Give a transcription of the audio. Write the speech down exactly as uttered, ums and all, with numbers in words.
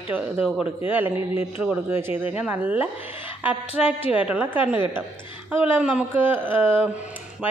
ഇത് കൊടുക്കുകയോ അല്ലെങ്കിൽ ഗ്ലിറ്റർ കൊടുക്കുകയോ ചെയ്ത് കഴിഞ്ഞാൽ നല്ല അട്രാക്റ്റീവായിട്ടുള്ള കണ്ണ് കിട്ടും. അതുപോലെ നമുക്ക്.